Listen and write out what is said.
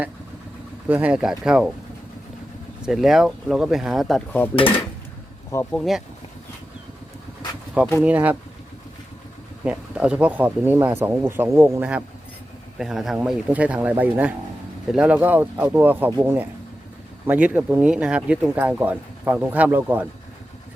เพื่อให้อากาศเข้า เสร็จแล้วเราก็ไปหาตัดขอบเหล็ก ขอบพวกเนี้ย ขอบพวกนี้นะครับ เนี่ยเอาเฉพาะขอบตรงนี้มาสองวงนะครับ ไปหาถังมาอีกต้องใช้ถังหลายใบอยู่นะ เสร็จแล้วเราก็เอาตัวขอบวงเนี่ย มายึดกับตรงนี้นะครับ ยึดตรงกลางก่อน ฝั่งตรงข้ามเราก่อน